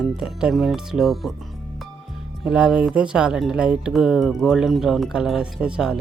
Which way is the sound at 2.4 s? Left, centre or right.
Centre.